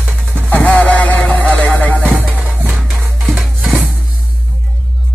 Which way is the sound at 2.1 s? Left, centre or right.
Right.